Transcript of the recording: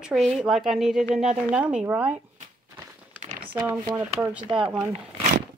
Tree, like I needed another Nomi, right? So I'm going to purge that one.